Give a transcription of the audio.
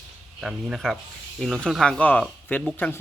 ตามนี้นะครับ อีกหนึ่งช่องทางก็ Facebook ช่าง